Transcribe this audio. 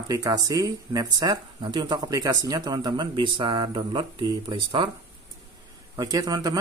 Aplikasi NetShare. Nanti untuk aplikasinya teman-teman bisa download di Play Store. Oke teman-teman,